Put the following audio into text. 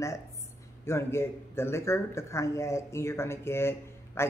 Nuts. You're going to get the liquor, the cognac, and you're going to get like